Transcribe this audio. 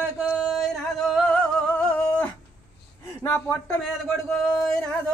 నాదో నా పొట్ట మీద కొడుకు నాదో.